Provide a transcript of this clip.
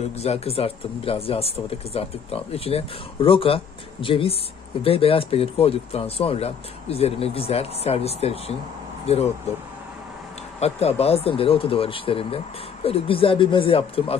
Güzel kızarttım. Biraz yağsız tavada kızarttıktan sonra içine roka, ceviz ve beyaz peynir koyduktan sonra üzerine güzel servisler için dereotlu. Hatta bazılarının dereotu da var içlerinde. Böyle güzel bir meze yaptım.